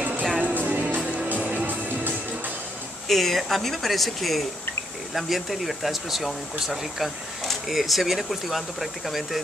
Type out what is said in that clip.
Claro. A mí me parece que el ambiente de libertad de expresión en Costa Rica se viene cultivando prácticamente.